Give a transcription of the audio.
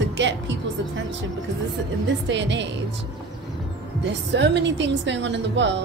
To get people's attention, because in this day and age, there's so many things going on in the world.